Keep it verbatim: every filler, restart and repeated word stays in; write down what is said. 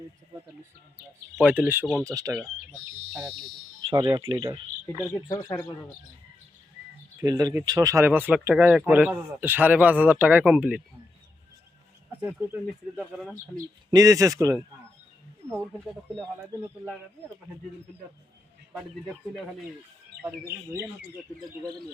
পঁয়তাল্লিশশো পঞ্চাশ। পঁয়তাল্লিশশো পঞ্চাশ টাকা। বালতি সাড়ে আট লিটার। সাড়ে আট litre. Filter kit সহ সাড়ে পাঁচ হাজার টাকা। ফিল্টার কিট সহ সাড়ে পাঁচ লাখ টাকায় একবারে। সাড়ে পাঁচ হাজার। সাড়ে পাঁচ হাজার টাকায় কমপ্লিট। আচ্ছা, করতে মিস্ত্রির দরকার না, খালি নিজে চেঞ্জ করেন। হ্যাঁ, মোবিল ফিল্টারটা খুলে ফেলাই দিয়ে নতুন লাগাবি, আর পাশে ডিজেল ফিল্টার বাড়ি দিকে খুলে খালি বাড়ি দিয়ে ধুয়ে নতুন করে ফিল্টার ঢুকাই দিলে।